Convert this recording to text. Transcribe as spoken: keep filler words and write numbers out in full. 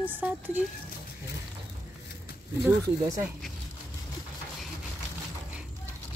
Satu ji. Susu guys eh.